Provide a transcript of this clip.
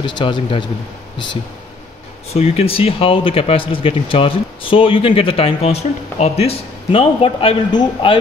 Is charging gradually, you see. So you can see how the capacitor is getting charged. So you can get the time constant of this. Now what I will do, I